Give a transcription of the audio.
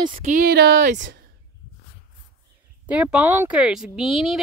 Mosquitoes. They're bonkers, Beanie.